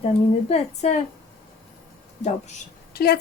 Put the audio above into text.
Witaminy B, C. Dobrze. Czyli ja